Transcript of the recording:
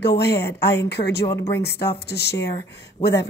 Go ahead. I encourage you all to bring stuff to share with everyone.